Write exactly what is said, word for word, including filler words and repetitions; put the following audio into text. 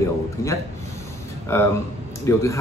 Điều thứ nhất. À, điều thứ hai.